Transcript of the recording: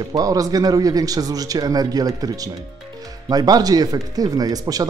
Ciepła oraz generuje większe zużycie energii elektrycznej. Najbardziej efektywne jest posiadanie